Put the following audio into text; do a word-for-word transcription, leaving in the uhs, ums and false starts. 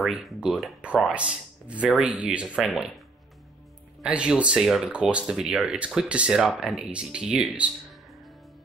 Good price. Very user-friendly. As you'll see over the course of the video, it's quick to set up and easy to use.